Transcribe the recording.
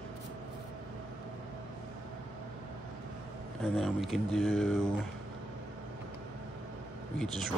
And then we can do, we could just